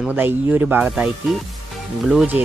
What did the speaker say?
നമുക്ക് ഈ ഒരു ഭാഗത്തായിട്ട് ഗ്ലൂ ചെയ്ത്.